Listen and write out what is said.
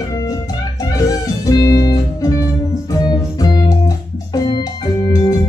(no speech)